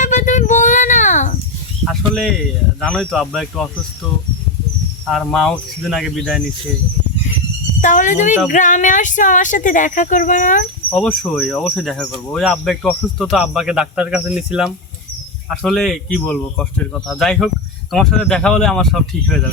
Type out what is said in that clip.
ব্যাপার তুমি বললে না? আসলে জানোই তো আব্বা একটু অসুস্থ, আর মাও কিছুদিন আগে বিদায় নিছে। তাহলে তুমি গ্রামে আসছো, আমার সাথে দেখা করবে না? অবশ্যই অবশ্যই দেখা করবো। ওই আব্বা একটু অসুস্থ তো, আব্বাকে ডাক্তারের কাছে নিয়েছিলাম। আসলে কি বলবো কষ্টের কথা। যাই হোক, তোমার সাথে দেখা হলে আমার সব ঠিক হয়ে যাবে।